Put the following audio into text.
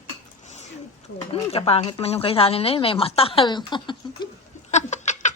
Kapangit man yung kay Sunny na yun, may mata.